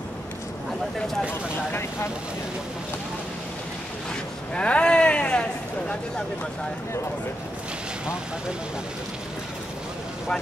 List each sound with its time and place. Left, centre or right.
4.6 s speech: centre